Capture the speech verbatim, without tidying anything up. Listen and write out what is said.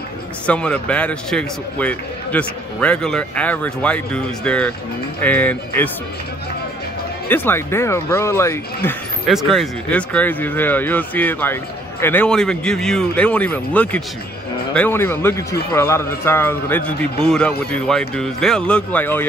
Some of the baddest chicks with just regular average white dudes there, mm-hmm. and it's it's like, damn, bro, like it's crazy. It's crazy as hell. You'll see it like, and they won't even give you, they won't even look at you. Uh-huh. They won't even look at you for a lot of the times, they just be booed up with these white dudes. They'll look like, oh yeah.